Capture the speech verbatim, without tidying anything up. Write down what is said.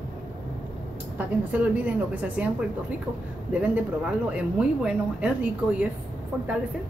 Para que no se le olviden lo que se hacía en Puerto Rico, deben de probarlo, es muy bueno, es rico y es fortalecente.